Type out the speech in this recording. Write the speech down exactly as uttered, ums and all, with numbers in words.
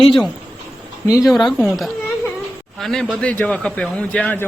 નહીં જાઉં, નહીં જાઉં, રાખું હું તા. આને બધે જવા ખપે, હું જ્યાં.